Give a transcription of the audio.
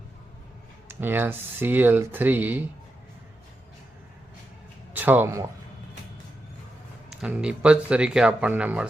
અહીંયા Cl3 6 mall. નિપજ તરીકે આપણને મળશે.